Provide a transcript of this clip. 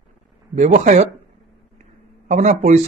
ব্যৱসায়ত আপোনাৰ পৰিচয়।